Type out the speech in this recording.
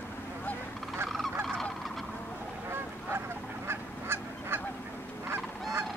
(no speech)